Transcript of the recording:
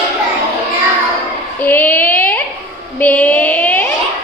1, 2.